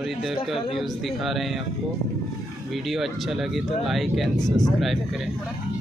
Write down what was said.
और इधर का व्यूज़ दिखा रहे हैं आपको। वीडियो अच्छा लगे तो like and subscribe करें।